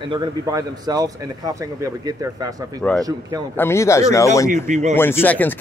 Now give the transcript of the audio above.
And they're going to be by themselves, and the cops ain't going to be able to get there fast enough. He's going to shoot and kill them. I mean, you guys know when seconds